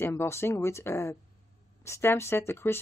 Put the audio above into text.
Embossing with a stamp set, the